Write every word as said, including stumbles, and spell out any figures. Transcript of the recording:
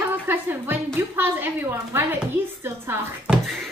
I have a question. When you pause everyone, why don't you still talk?